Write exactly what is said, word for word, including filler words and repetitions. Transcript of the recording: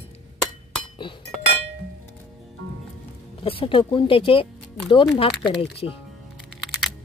असं ठोकून त्याचे दोन भाग करायचे.